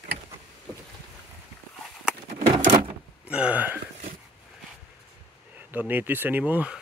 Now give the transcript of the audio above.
Don't need this anymore.